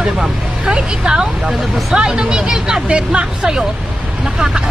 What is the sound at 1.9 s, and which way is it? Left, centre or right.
Speech, centre.